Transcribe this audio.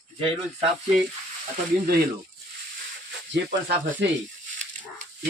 ઝેરીલો સાપ છે અથવા બિનઝેરીલો જે પણ સાપ હશે.